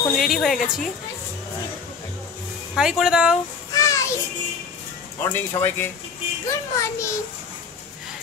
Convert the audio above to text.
এখন রেডি হয়ে গেছি। হাই করে দাও। মর্নিং সবাইকে। Good morning.